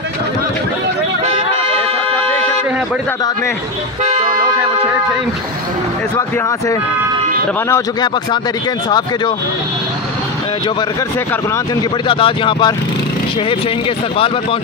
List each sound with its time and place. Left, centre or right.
1.2 s music: right
7.7 s speech: centre
11.5 s speech: centre
14.1 s speech: left